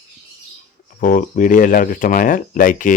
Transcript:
അപ്പോൾ വീഡിയോ എല്ലാവർക്കും ഇഷ്ടമായാൽ ലൈക്ക് ചെയ്യുക.